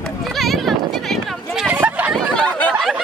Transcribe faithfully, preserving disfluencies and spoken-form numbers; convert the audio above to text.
Cila.